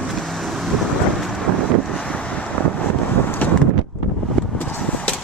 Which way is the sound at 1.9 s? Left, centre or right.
Centre.